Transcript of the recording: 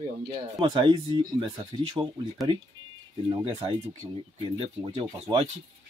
Kama saa hizi umesafirishwa ulipari, ninaongea saa hizi ukiendelea kungojea upasuaji.